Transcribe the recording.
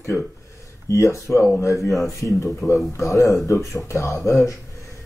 Que hier soir, on a vu un film dont on va vous parler, un doc sur Caravage.